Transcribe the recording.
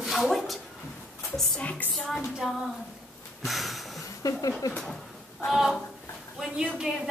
Poet? Sex? John Donne. Oh, when you gave